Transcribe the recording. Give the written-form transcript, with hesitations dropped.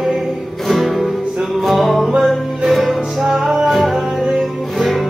สมองมันลืมช้า ดึงทิ้ง